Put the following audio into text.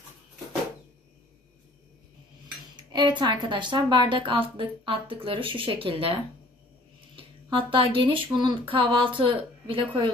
Evet arkadaşlar, bardak altlıkları şu şekilde. Hatta geniş, bunun kahvaltı bile koyulur.